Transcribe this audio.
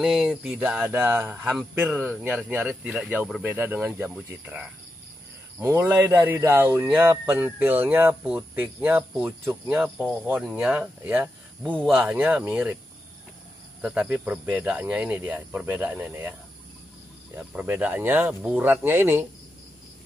Ini tidak ada, hampir nyaris-nyaris tidak jauh berbeda dengan jambu citra. Mulai dari daunnya, pentilnya, putiknya, pucuknya, pohonnya, ya, buahnya mirip. Tetapi perbedaannya ini dia, perbedaannya ini ya. Ya, perbedaannya buratnya ini.